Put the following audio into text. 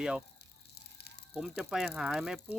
เดียว ผมจะไปหาแม่ปุ้ย